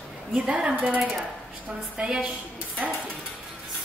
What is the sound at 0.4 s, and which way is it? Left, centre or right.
Speech, right.